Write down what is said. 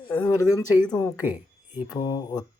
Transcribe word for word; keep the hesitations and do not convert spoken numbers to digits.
വെറുതെ ഒന്ന് ചെയ്ത് നോക്കേ. ഇപ്പോൾ.